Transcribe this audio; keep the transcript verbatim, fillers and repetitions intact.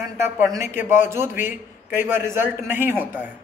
घंटा पढ़ने के बावजूद भी कई बार रिजल्ट नहीं होता है।